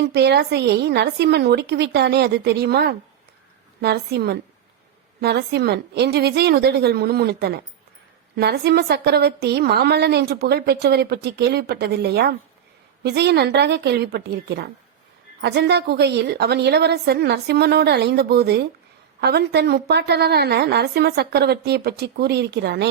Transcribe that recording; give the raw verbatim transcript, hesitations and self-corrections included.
பேராசையை நரசிம்மன் ஒடுக்கிவிட்டானே, அது தெரியுமா? நரசிம்மன், நரசிம்மன் என்று விஜயன் உதடுகள் முணுமுணுத்தன. நரசிம்ம சக்கரவர்த்தி மாமல்லன் என்று புகழ் பெற்றவரை பற்றி கேள்விப்பட்டதில்லையா? விஜயன் நன்றாக கேள்விப்பட்டிருக்கிறான். அஜந்தா குகையில் அவன் இளவரசன் நரசிம்மனோடு அலைந்தபோது அவன் தன் முப்பாட்டனான நரசிம்ம சக்கரவர்த்தியை பற்றி கூறியிருக்கிறானே.